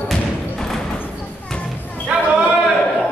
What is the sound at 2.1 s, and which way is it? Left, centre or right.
Basketball bounce, centre.